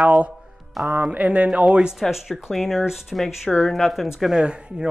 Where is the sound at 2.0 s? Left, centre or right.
Centre.